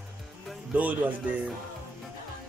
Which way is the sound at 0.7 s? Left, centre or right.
Right.